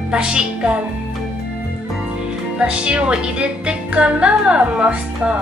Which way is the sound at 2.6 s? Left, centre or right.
Right.